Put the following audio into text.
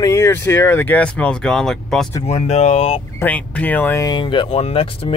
Years here, the gas smell's gone, like busted window, paint peeling, got one next to me.